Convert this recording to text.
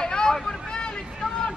Up for Felix, come on!